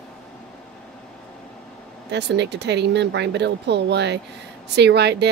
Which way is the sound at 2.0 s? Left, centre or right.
Right.